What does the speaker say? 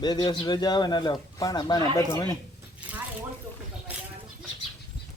2 દિવસ રજા આવે ને એટલે પાણા બાણા બધું હોય ને. મારે ઓણ ચોખ્ખું કરવા જવાનું.